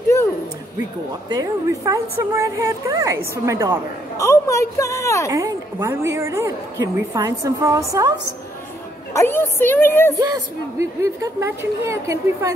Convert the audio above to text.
Do? We go up there, we find some red-haired guys for my daughter. Oh my God! And while we are at it, can we find some for ourselves? Are you serious? Yes, we've got matching hair. Can we find